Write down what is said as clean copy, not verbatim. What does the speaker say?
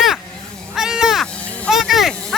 Ala! Okay!